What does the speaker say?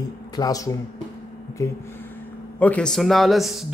classroom. Okay, so now let's